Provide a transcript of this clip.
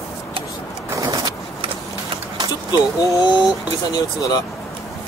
ちょっと大げさにやるつなら。